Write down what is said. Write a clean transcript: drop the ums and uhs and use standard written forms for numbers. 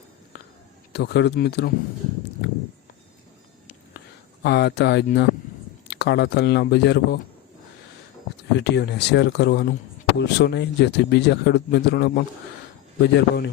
તો ખેડૂત મિત્રો, આ હતા આજના કાળા તલના બજાર ભાવ. વિડીયોને શેર કરવાનું ભૂલશો નહીં, જેથી બીજા ખેડૂત મિત્રોને પણ બજાર ભાવની.